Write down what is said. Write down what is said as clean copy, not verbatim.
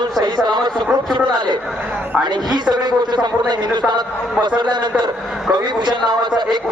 सही सलामत सुखरूप सुटून आले. आणि ही सगळी गोष्ट संपूर्ण हिंदुस्थानात पसरल्यानंतर कविभूषण नावाचा एक.